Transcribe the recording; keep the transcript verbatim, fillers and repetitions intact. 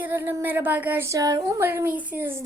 Merhaba arkadaşlar. Umarım iyisiniz.